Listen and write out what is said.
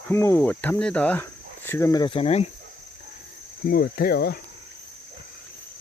흐뭇합니다. 지금으로서는 흐뭇해요.